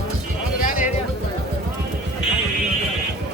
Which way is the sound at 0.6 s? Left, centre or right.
Left.